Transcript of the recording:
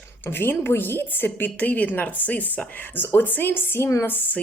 Він боїться піти від нарциса з оцим всім насиллям.